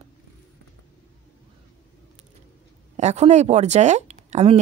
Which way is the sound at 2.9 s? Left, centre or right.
Right.